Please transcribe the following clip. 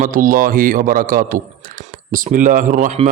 വറഹ്മത്തുള്ളാഹി വബറകാതുഹു. ബിസ്മില്ലാഹിർ.